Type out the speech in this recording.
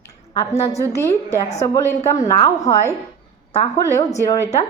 আপনার যদি taxable income নাও হয়, তাহলেও জিরো রিটার্ন।